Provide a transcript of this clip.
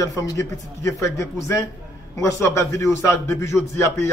Jèn fanm ki gen pitit, ki gen frè, ki gen kouzen, m kwè si w ap gad videyo sa depi jodi a peyi.